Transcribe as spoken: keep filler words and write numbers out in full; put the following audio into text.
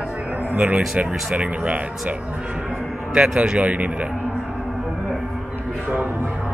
Literally said resetting the ride. So that tells you all you need to know.